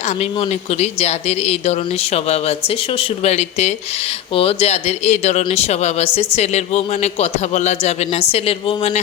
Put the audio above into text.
আমি মনে করি যাদের এই ধরনের স্বভাব আছে শ্বশুরবাড়িতে ও যাদের এই ধরনের স্বভাব আছে, ছেলের বউ মানে কথা বলা যাবে না, ছেলের বউ মানে।